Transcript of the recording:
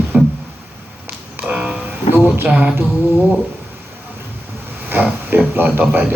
ธุ สาธุ ครับ เรียบร้อย ต่อไป